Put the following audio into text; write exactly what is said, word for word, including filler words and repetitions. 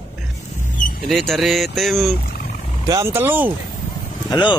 Ini dari tim Dam Telu. Halo.